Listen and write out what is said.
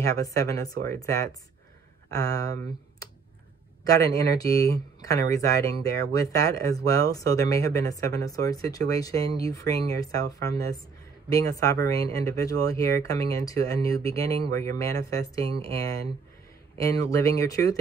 Have a Seven of Swords that's got an energy kind of residing there with that as well. So there may have been a Seven of Swords situation, you freeing yourself from this, being a sovereign individual here, coming into a new beginning where you're manifesting and in living your truth.